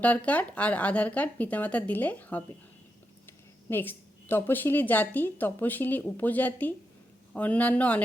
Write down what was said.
Voter card আর আধার card পিতামাতা দিলে হবে। নেক্সট, তপশিলি জাতি, তপশিলি উপজাতি, অন্যান্য।